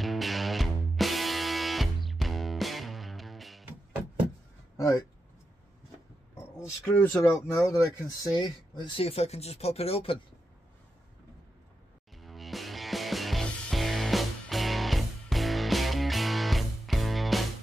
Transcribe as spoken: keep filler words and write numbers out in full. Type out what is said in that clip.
Right, all the screws are out now that I can see. Let's see if I can just pop it open.